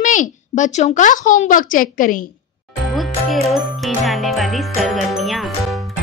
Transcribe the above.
में बच्चों का होमवर्क चेक करें। बुध के रोज की जाने वाली सरगर्मियाँ।